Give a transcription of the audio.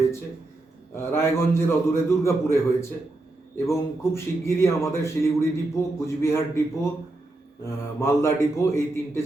হয়েছে, রায়গঞ্জের অদূরে দুর্গাপুরে হয়েছে এবং খুব শিগগিরই আমাদের Siliguri depot, Cooch Behar depot, Malda depot এই তিনটে।